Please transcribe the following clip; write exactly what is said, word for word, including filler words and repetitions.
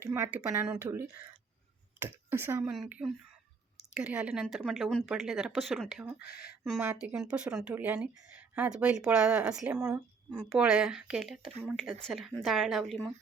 माती पण आणून ठेवली. सामान घेऊन घरी आल्यानंतर म्हटलं ऊन पडले, जरा पसरून ठेवा. माती घेऊन पसरून ठेवली आणि आज बैलपोळा असल्यामुळं पोळ्या केल्या. तर म्हटलं चला डाळ लावली मग.